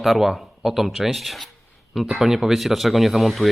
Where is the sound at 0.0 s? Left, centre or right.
Centre.